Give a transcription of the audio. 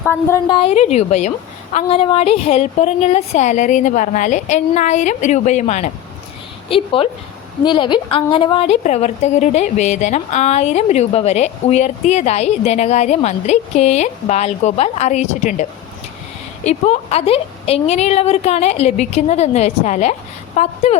12,000 രൂപയും അംഗനവാടി ഹെൽപ്പറിനുള്ള സാലറി എന്ന് പറഞ്ഞാൽ 8,000 രൂപയുമാണ്. ഇപ്പോൾ നിലവിൽ അംഗനവാടി പ്രവർത്തകരുടെ വേതനം 1000 രൂപ വരെ ഉയർത്തിയതായി ധനകാര്യമന്ത്രി KN Balagopal അറിയിച്ചിട്ടുണ്ട്. ഇപ്പോൾ അത് എങ്ങനെയുള്ളവർക്കാണ് ലഭിക്കുന്നതെന്ന് വെച്ചാൽ 10.